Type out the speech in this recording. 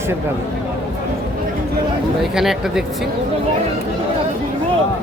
গাভী। আমরা এখানে একটা দেখছি।